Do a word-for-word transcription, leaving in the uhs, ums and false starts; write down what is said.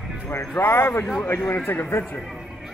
You wanna drive or you, or you wanna take a venture?